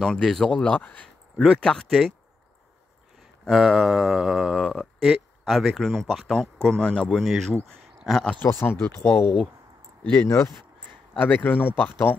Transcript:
Dans le désordre là, le quartet et avec le non partant, comme un abonné joue, hein, à 63 € les 9, avec le non partant.